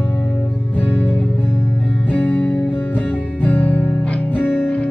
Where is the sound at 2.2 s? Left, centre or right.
Left.